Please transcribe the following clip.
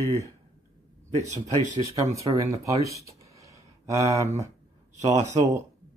Bits and pieces come through in the post, so I thought